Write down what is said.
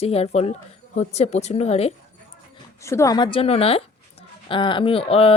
Hair fall হচ্ছে প্রচণ্ড হারে, শুধু আমার জন্য নয়, আমি।